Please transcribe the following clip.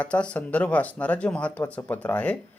संदर्भ असणारं जे महत्त्वाचं पत्र आहे.